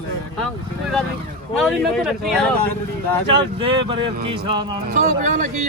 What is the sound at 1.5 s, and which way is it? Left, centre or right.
Speech, centre.